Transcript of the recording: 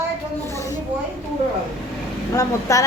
പൊടിഞ്ഞു പോയി ചൂടുള്ളത്. നമ്മളെ മുത്താന.